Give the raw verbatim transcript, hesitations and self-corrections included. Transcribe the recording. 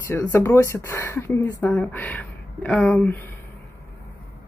Забросят, не знаю.